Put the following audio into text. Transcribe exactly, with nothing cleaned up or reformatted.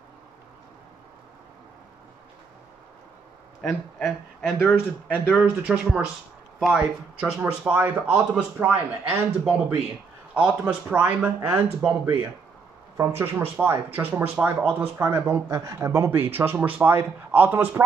And, and, and there's the and there's the Transformers five, Transformers five, Optimus Prime and Bumblebee. Optimus Prime and Bumblebee from Transformers five, Transformers five, Optimus Prime and, Bum- and Bumblebee. Transformers five, Optimus Prime.